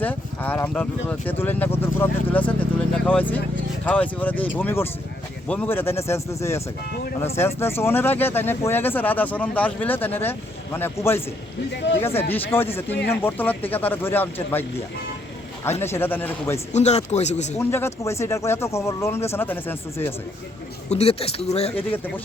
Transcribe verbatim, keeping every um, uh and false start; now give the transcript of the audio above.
আর আমরা তেঁতুলের না কত পুরান তেঁতুল আছে, তেঁতুলের না খাওয়াইছি, খাওয়াইছি পরে দিয়ে বমি করছে, বমি করে তাই সেন্সলেস হয়ে গেছে। মানে সেন্সলেস অনের আগে তাই কইয়া গেছে রাধা চরণ দাস বিলে তাই মানে কুবাইছে, ঠিক আছে, বিষ খাওয়াই দিছে। তিনজন বটতলার থেকে তারা ধরে আনছে বাইক দিয়া, আইনা সেটা তাই কুবাইছে। কোন জায়গাত কোয়াইছে কইছে? কোন জায়গাত কুবাইছে এটার এত খবর লোন গেছে না, তাই সেন্সলেস হয়ে গেছে। কোন দিকে আসলো দূরে? এদিকে।